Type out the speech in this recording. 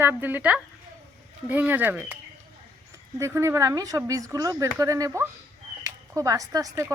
চাপ দিলে এটা ভেঙে যাবে। দেখুন, এবার আমি সব বীজগুলো বের করে নেব খুব আস্তে আস্তে।